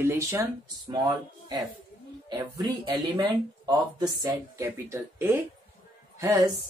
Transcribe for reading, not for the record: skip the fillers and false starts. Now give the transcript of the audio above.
Relation small f. Every element of the set capital A has